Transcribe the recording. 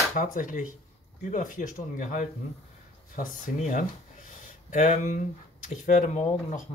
Tatsächlich über 4 Stunden gehalten. Faszinierend. Ich werde morgen noch